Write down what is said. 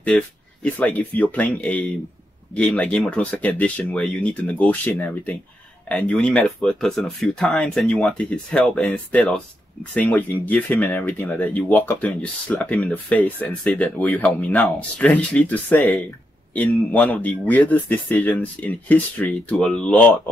It's like if you're playing a game like Game of Thrones 2nd Edition where you need to negotiate and everything, and you only met a first person a few times and you wanted his help, and instead of saying what you can give him and everything like that, you walk up to him and you slap him in the face and say that, will you help me now? Strangely to say, in one of the weirdest decisions in history to a lot